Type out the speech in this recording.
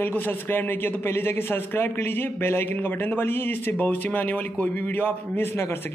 Channel को subscribe नहीं किया तो पहले जाके सब्सक्राइब कर लीजिए, बेल आइकन का बटन दबा लीजिए, जिससे भविष्य में आने वाली कोई भी वीडियो आप मिस ना कर सकें।